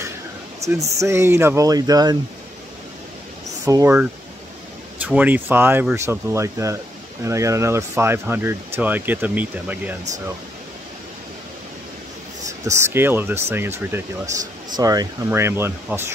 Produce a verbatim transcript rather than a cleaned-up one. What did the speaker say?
It's insane. I've only done four twenty-five or something like that, and I got another five hundred till I get to meet them again. So the scale of this thing is ridiculous. Sorry, I'm rambling. I'll